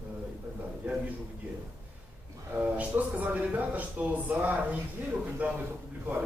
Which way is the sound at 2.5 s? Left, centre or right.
Right.